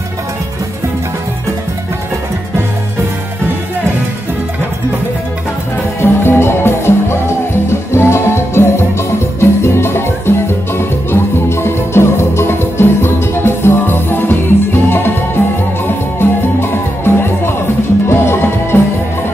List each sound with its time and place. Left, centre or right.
5.9 s music: left